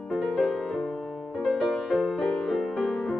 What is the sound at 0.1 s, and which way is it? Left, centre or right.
Music, centre.